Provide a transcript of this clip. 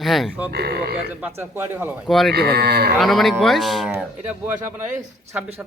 সব দিক দিয়ে ওকে আছে, বাচ্চার কোয়ালিটি ভালো ভাই। কোয়ালিটি ভালো। আনুমানিক বয়স? এটা বয়স আপনার এই 26-27।